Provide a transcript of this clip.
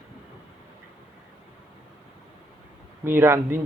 Mirandin.